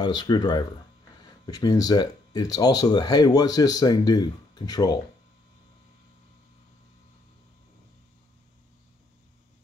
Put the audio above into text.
A screwdriver, which means that it's also the hey, what's this thing do control.